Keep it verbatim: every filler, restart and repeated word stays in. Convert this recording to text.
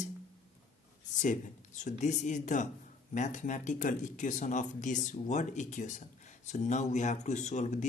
seven. So this is the mathematical equation of this word equation. So now we have to solve this.